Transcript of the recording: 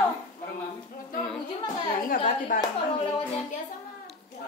Bareng Mami. Ujung mah Ya enggak, berarti bareng Mami. Kalau lewat yang biasa mah.